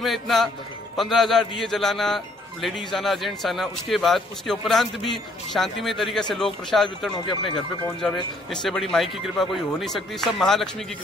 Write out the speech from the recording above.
में इतना 15,000 दिए जलाना, लेडीज आना, जेंट्स आना, उसके बाद उसके उपरांत भी शांतिमय तरीके से लोग प्रसाद वितरण होकर अपने घर पे पहुंच जावे, इससे बड़ी माई की कृपा कोई हो नहीं सकती। सब महालक्ष्मी की।